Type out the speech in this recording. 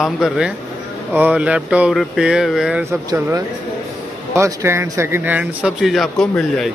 काम कर रहे हैं और laptop repair where सब चल रहा है। First hand second hand सब चीज़ आपको मिल जाएगी।